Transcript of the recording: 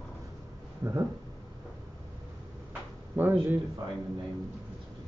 Uh-huh. Why You should define the name.